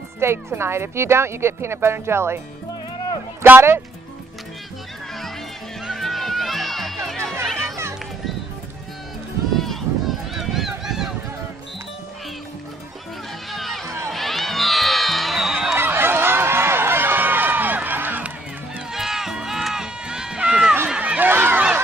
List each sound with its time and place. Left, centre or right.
0.2 s speech: right
3.4 s a man's voice: right
5.9 s music: centre
9.6 s run: centre
13.5 s music: centre
15.8 s a sound: right
18.9 s run: centre
21.0 s a sound: right
21.3 s a sound: right